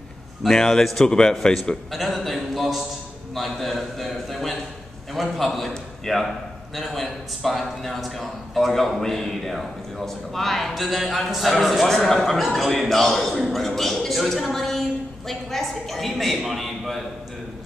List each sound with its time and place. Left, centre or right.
0.4 s a man's voice: centre